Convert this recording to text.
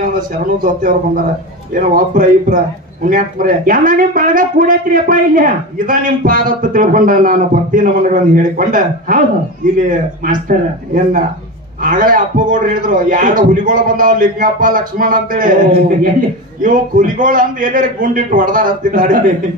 ಶರಣು ಜೊತೆ ಅವ್ರು ಬಂದಾರ. ಏನೋ ಒಬ್ರ ಇಬ್ರ ಪುಣ್ಯಾತ್ಮರೇ, ಎಲ್ಲ ನಿಮ್ ಬಳಗ ಕೂಡೈತ್ರಿಯಪ್ಪ ಇಲ್ಲ. ಇದ ನಿಮ್ ಪಾದತ್ತ ತಿಳ್ಕೊಂಡ ನಾನು ಭಕ್ತಿ ನಮನಗಳನ್ನು ಹೇಳಿಕೊಂಡ. ಹೌದು. ಇಲ್ಲಿ ಮಾಸ್ತರ ಏನ ಆಗಲೇ ಅಪ್ಪಗೌಡ್ರು ಹೇಳಿದ್ರು, ಎರಡು ಹುಲಿಗಳು ಬಂದಾವ ಲಿಂಗಪ್ಪ ಲಕ್ಷ್ಮಣ ಅಂತೇಳಿ. ಇವು ಹುಲಿಗಳು ಅಂದ್ ಎಲ್ಲಾರ ಗುಂಡಿಟ್ಟು ಹೊಡೆದಾರ ಅಂತಿದ್ದಾರೆ.